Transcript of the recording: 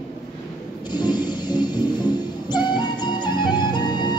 (no speech)